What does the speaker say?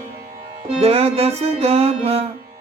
The the స the భ.